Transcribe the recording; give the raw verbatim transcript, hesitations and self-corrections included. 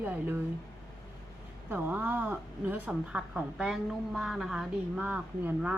ใหญ่เลย แต่ว่าเนื้อสัมผัสของแป้งนุ่มมากนะคะ ดีมากเนียนมาก